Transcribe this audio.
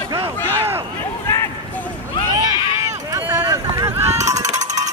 Go, go!